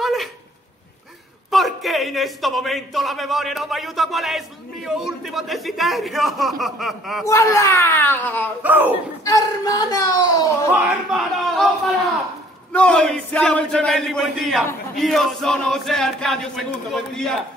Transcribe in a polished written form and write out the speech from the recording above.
Perché in questo momento la memoria non mi aiuta? Qual è il mio ultimo desiderio? Voilà! Oh! Hermano! Hermano! Opala! Noi siamo i gemelli Buendia. Io sono José Arcadio II Buendia.